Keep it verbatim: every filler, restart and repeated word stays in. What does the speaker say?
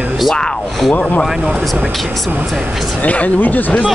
Wow. Well, Brian North is gonna kick someone's ass. And, and we just visited.